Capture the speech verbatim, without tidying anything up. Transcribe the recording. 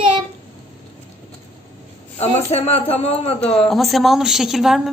Ama Sema tam olmadı o. Ama Semanur şekil verme.